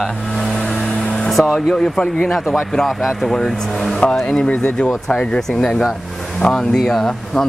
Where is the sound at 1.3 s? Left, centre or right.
Centre.